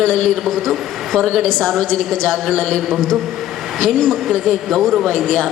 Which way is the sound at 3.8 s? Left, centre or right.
Centre.